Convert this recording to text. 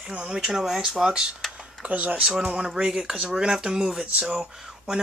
Hang on, let me turn off my Xbox, so I don't want to break it, because we're going to have to move it. So when